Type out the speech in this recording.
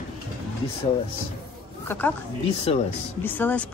Биселес. Как? Биселес. Биселес.